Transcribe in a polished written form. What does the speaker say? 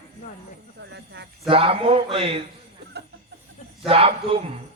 3 โมง เอ้ย 3 ทุ่ม